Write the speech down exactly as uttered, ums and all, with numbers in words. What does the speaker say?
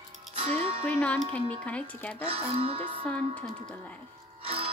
Two green on can be connected together by move the sun turn to the left.